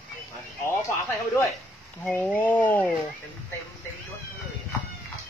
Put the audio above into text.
อ๋อฝาใส่เข้าไปด้วย โอ้ เต็มเต็มเต็มยศเลย